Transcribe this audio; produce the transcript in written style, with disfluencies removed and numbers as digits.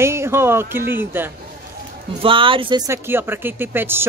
Hein? Ó, que linda. Vários, esse aqui, ó, pra quem tem pet shop.